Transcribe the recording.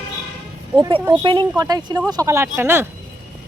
Opening কটায় ছিল গো? সকাল 8টা না?